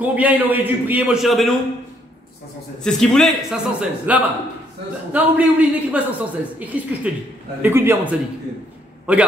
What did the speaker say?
Combien il aurait dû prier Moshe Rabbeinu? 516. C'est ce qu'il voulait, 516. Là-bas. Non, oublie, oublie, n'écris pas 516. Écris ce que je te dis. Allez. Écoute bien, mon tzaddik. Regarde.